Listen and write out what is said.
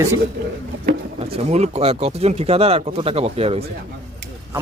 আচ্ছা, মূল কতজন ঠিকাদার আর কত টাকা বকেয়া রয়েছে?